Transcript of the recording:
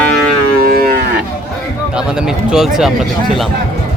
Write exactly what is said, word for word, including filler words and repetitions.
দামাদামি চলছে, আমরা দেখছিলাম।